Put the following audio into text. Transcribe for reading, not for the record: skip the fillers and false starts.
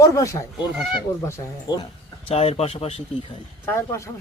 ওর ভাষায়। ওর ভাষায়। ওর ভাষায়, হ্যাঁ। ওর চায়ের পাশাপাশি কি খাই? চায়ের পাশাপাশি।